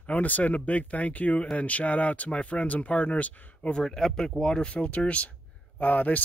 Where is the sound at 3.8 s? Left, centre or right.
Centre.